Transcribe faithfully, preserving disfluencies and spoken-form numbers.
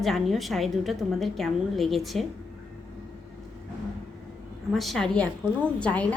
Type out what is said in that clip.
জানিও শাড়ি দুটো তোমাদের কেমন লেগেছে। আমার শাড়ি এখনও যায় না।